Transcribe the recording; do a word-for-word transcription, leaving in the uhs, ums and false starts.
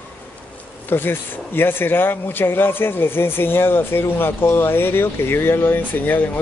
Entonces ya será, muchas gracias, les he enseñado a hacer un acodo aéreo que yo ya lo he enseñado en